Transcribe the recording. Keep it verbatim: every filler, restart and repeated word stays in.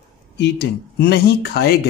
eaten, नहीं खाए गए।